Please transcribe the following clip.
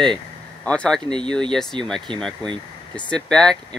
Hey, I'm talking to you, yes you, my king, my queen. To sit back and